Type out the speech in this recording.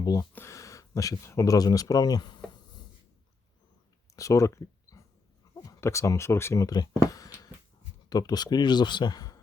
Була. Значить, одразу несправні. 40, так само 47,3. Тобто, скоріш за все,